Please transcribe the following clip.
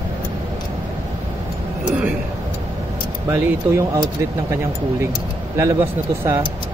Bali, ito yung outlet ng kanyang cooling. Lalabas na to sa